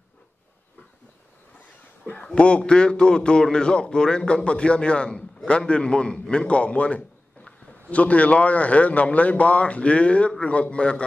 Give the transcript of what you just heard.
Puk tirtu tur ni zawk turin kan Pathian hian kan dinhmun min kawhhmuh a ni. Chutih laia he hnam leiba hlir ringawt mai a.